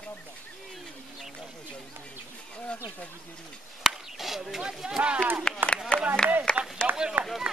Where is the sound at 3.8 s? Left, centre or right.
Centre.